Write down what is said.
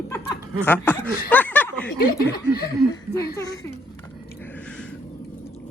Ha?